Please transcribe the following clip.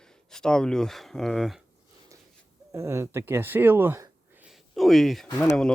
Ставлю таке шило. Ну і в мене воно.